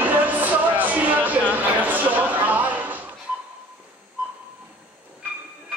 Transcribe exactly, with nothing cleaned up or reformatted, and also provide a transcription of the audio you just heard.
So.